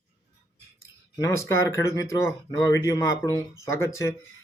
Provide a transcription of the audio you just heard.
નમસ્કાર ખેડૂત મિત્રો, નવા વિડીયોમાં આપણું સ્વાગત છે.